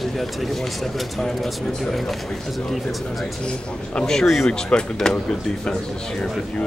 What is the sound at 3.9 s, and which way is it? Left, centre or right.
A man's voice, centre.